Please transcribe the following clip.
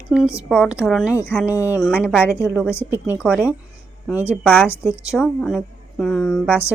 Picnic spot ধরনের, এখানে মানে বাইরে থেকে লোক এসে পিকনিক করে। এই যে বাস দেখছো, অনেক বাসে।